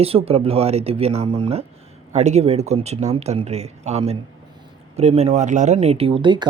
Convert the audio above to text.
యేసు ప్రభుల వారి దివ్యనామంన అడిగి వేడుకొంచున్నాం తండ్రి, ఆమెన్. ప్రియమైన వారలారా, నేటి ఉదయకాల